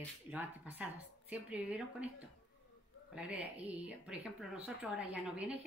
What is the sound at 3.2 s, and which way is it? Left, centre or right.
A woman's voice, centre.